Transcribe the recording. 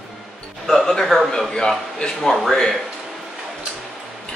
Look at her milk, y'all. It's more red.